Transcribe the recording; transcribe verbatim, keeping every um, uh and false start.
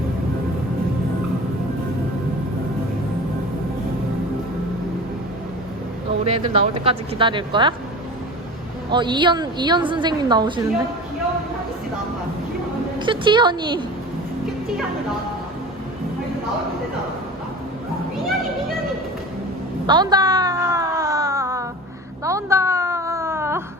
너 우리 애들 나올 때까지 기다릴 거야? 어, 이현, 이현 선생님 나오시는데? 귀여운 현이 씨 나왔다. 큐티 현이. 큐티 현이 나왔다. 아, 이제 나올 때 되지 않았을까? 민현이, 민현이! 나온다! 나온다!